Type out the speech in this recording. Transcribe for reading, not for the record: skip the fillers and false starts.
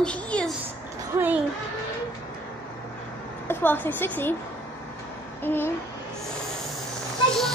He is playing Xbox 360.